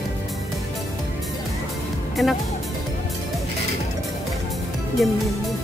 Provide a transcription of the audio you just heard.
Enak. Diam, diam, diam.